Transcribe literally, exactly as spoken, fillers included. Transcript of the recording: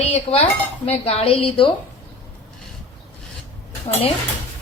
એકવાર મેં ગાળી લીધો અને.